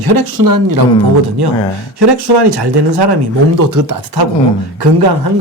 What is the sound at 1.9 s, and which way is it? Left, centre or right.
Speech, right.